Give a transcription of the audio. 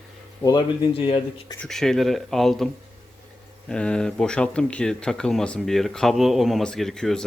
Olabildiğince yerdeki küçük şeyleri aldım. Boşalttım ki takılmasın bir yere. Kablo olmaması gerekiyor.